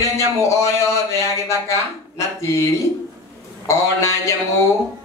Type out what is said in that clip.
Nyamũ o yothe ya gĩthaka na tĩri, o na nyamũ.